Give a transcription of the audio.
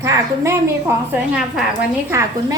ค่ะ คุณแม่มีของสวยงามฝากวันนี้ค่ะ คุณแม่